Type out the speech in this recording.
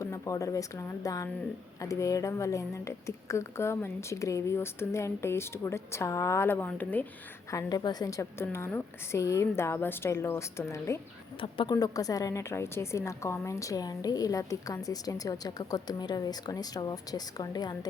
Powder వేసుకున్నాం కానీ అది వేయడం వల్ల ఏంటంటే థిక్గా మంచి గ్రేవీ వస్తుంది అండ్ టేస్ట్ కూడా చాలా బాగుంటుంది. 100% చెప్తున్నాను, సేమ్ దాబా స్టైల్లో వస్తుందండి. తప్పకుండా ఒక్కసారైనా ట్రై చేసి నాకు కామెంట్ చేయండి. ఇలా థిక్ కన్సిస్టెన్సీ వచ్చాక కొత్తిమీర వేసుకొని స్టవ్ ఆఫ్ చేసుకోండి, అంతే.